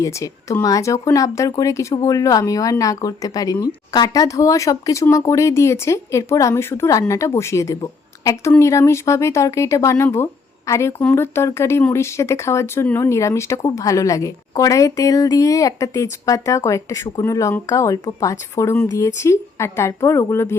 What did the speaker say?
দিয়েছে। তো মা যখন আবদার করে কিছু বলল, আমিও আর না করতে পারিনি। কাটা ধোয়া সব কিছু মা করেই দিয়েছে। এরপর আমি শুধু রান্নাটা বসিয়ে দেব। একদম নিরামিষভাবেই তরকারিটা বানাবো। আর এই কুমড়োর তরকারি মুড়ির সাথে খাওয়ার জন্য নিরামিষটা খুব ভালো লাগে। কড়াইয়ে তেল দিয়ে একটা তেজপাতা, কয়েকটা শুকনো লঙ্কা, অল্প পাঁচ ফোড়ন দিয়েছি, আর তারপর ওগুলো।